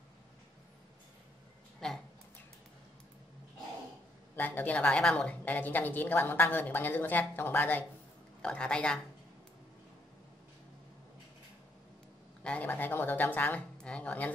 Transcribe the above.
Đây. Đây, đầu tiên là vào F31 này, đây là 999, các bạn muốn tăng hơn thì các bạn nhấn giữ nút set trong khoảng 3 giây. Các bạn thả tay ra. Đấy, thì bạn thấy có một dấu chấm sáng này. Đấy, các bạn nhấn.